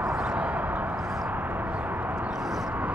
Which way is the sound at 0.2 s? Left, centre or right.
Right.